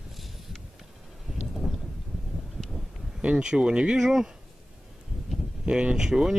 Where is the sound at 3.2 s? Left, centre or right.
Centre.